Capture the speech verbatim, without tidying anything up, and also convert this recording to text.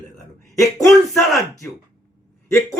গেল। এ কোন সা রাজ্য? এ?